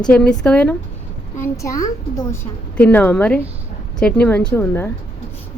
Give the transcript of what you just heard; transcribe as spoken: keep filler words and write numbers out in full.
ఏం తీసుకుపోయినావు? లంచా దోశ. తిన్నావా మరి? చట్నీ మంచిగా ఉందా?